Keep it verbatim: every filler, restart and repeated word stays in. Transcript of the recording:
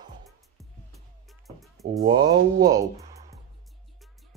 Wow wow.